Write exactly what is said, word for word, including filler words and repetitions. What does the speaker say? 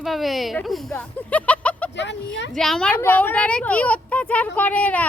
পাবে যে আমার বউটারে কি অত্যাচার করে এরা।